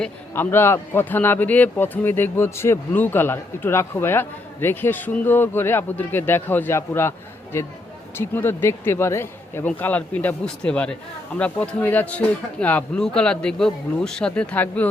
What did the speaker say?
আমরা কথা না বেরিয়ে প্রথমে দেখব হচ্ছে ব্লু কালার। একটু রাখো ভাইয়া, রেখে সুন্দর করে আপুদেরকে দেখাও যে আপুরা যে ঠিকমতো দেখতে পারে এবং কালার প্রিন্টটা বুঝতে পারে। আমরা প্রথমে যাচ্ছি ব্লু কালার দেখব। ব্লুর সাথে থাকবে।